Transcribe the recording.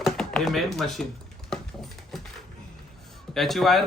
हे main machine. याची wire.